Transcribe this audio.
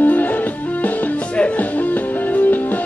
Like I said.